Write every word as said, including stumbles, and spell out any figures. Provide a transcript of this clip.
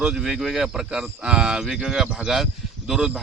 दररोज वेगवेगळ्या प्रकार अं, वेगवेगळ्या भागात दररोज.